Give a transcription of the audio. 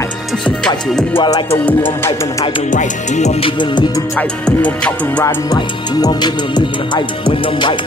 Ooh, she fights it. Ooh, I like her. Ooh, I'm hyping, hyping right. Ooh, I'm living, living tight. Ooh, I'm talking, riding right. Ooh, I'm living, living hype when I'm right.